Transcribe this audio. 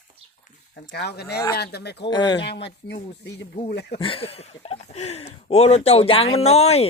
คันขาวกันแน่ ย่านแต่แมคโคร เออ ยางมาอยู่สีชมพูแล้ว โอ้ รถเจ้ายางมันน้อย